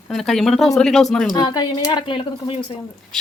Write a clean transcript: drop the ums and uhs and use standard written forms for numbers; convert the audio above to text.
അതിനെ കയ്യുമ്പോൾ ട്രൗസറിൽ ഗ്ലൗസ് എന്ന് പറയുന്നത്. കയ്യുമേ അടുക്കളയിലൊക്കെ നിൽക്കുമ്പോൾ യൂസ് ചെയ്യുന്നത്.